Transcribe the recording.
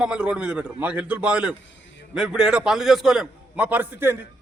మమ్మల్ని రోడ్డు మీద పెట్టరు. మాకు హెల్తులు బాగలేవు. మేము ఇప్పుడు ఏడో పనులు చేసుకోలేం. మా పరిస్థితి ఏంది?